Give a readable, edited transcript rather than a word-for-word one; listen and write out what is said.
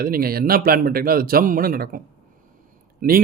நீங்கள் என்ன பிளான் பண்ணுறீங்களோ அது ஜம்முன்னு நடக்கும். நீங்கள்.